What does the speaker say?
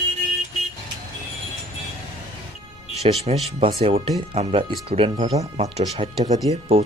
শেষমেশ বাসে উঠে আমরা স্টুডেন্ট ভাড়া মাত্র 60 টাকা দিয়ে।